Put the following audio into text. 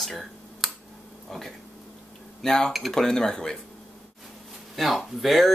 Okay. Now we put it in the microwave. Now, very